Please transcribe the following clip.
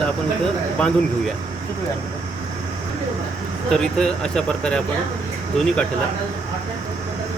आपण इथं बांधून घेऊया. तर इथं अशा प्रकारे आपण दोन्ही काठीला.